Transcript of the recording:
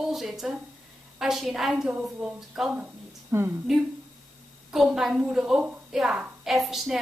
Zitten. Als je in Eindhoven woont, kan dat niet. Nu komt mijn moeder ook, ja, even snel.